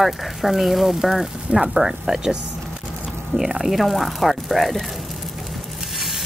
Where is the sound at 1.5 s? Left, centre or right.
Right.